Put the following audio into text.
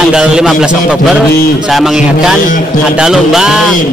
Tanggal 15 Oktober saya mengingatkan ada lomba.